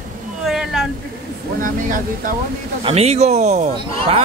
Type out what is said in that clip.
Una amiga así está bonita. Amigo.